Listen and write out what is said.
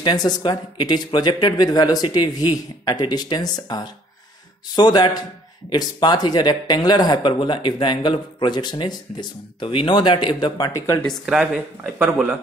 Distance square. It is projected with velocity v at a distance r, so that its path is a rectangular hyperbola if the angle of projection is this one. So we know that if the particle describe a hyperbola,